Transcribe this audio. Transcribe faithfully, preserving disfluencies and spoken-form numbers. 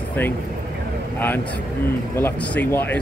Thing, and mm, we'll have to see what is.